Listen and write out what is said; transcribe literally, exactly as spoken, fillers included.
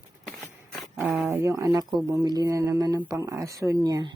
Uh, yung anak ko bumili na naman ng pang-aso niya.